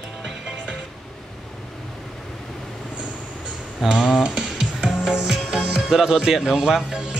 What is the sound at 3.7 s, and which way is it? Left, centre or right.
Music, centre.